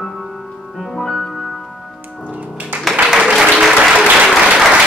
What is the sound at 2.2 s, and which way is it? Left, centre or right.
Music, right.